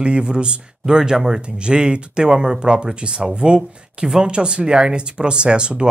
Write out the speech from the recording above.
Livros, Dor de Amor Tem Jeito, Teu Amor Próprio Te Salvou, que vão te auxiliar neste processo do